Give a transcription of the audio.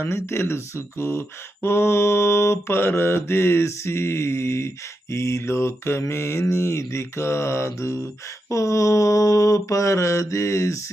తెలుసుకో. ఓ పరదేశీ, ఈ లోకమే నీది కాదు. ఓ పరదేశీ.